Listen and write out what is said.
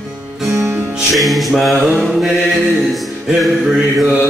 Change my undies every other.